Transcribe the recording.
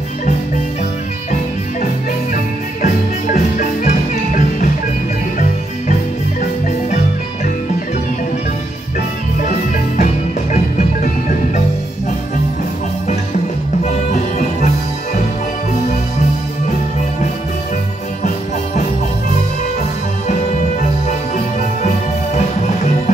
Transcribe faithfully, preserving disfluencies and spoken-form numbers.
(no speech)